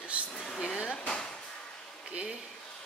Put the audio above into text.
Just here. Okay.